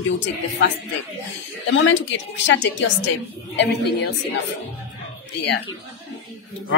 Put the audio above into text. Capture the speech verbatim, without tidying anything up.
Ndio take the first step. The moment ukisha take your step, everything else ina flow. Yeah.